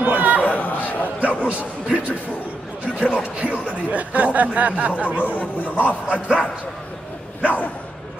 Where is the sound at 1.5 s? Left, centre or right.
Right.